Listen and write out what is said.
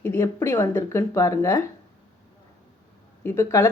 இது எப்படி வந்திருக்குன்னு பாருங்கள். இப்போ.